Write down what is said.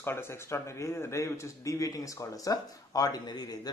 Called as extraordinary ray. The ray which is deviating is called as a ordinary ray.